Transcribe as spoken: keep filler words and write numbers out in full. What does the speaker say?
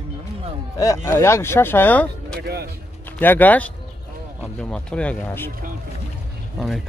Як шаш ая? Як ҳашт? Объём мотор як ҳашт.